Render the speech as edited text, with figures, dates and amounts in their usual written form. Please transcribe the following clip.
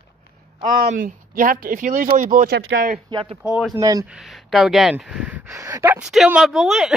You have to, if you lose all your bullets, you have to pause and then go again. Don't steal my bullet!